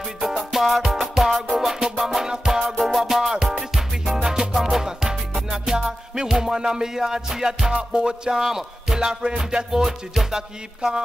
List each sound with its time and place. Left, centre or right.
0.2 s music: centre
2.2 s music: centre
2.8 s music: centre
9.7 s music: centre